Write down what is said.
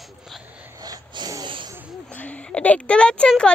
দেখতে পাচ্ছেন।